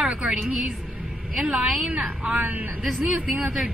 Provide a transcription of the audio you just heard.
Recording. He's in line on this new thing that they're